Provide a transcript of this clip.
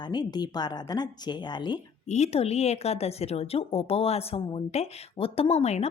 కానీ దీపారాధన చేయాలి. ఈ తొలి ఏకాదశి రోజు ఉపవాసం ఉంటే ఉత్తమమైన.